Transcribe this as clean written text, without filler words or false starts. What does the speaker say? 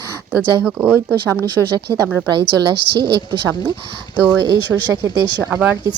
তো যাই হোক, ওই তো সামনে সরিষা ক্ষেত, আমরা প্রায় চলে আসছি একটু সামনে। তো এই সরিষা ক্ষেতে এসে আবার কিছু।